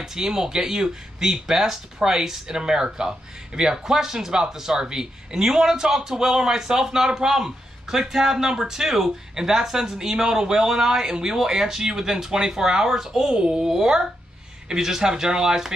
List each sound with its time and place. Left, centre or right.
0.0 s speech: centre